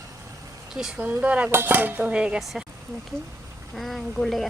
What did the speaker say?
কি সুন্দর একবার সেদ্ধ হয়ে গেছে নাকি? হ্যাঁ, গলে গেছে।